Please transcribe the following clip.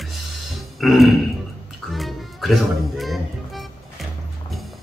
그래서 말인데.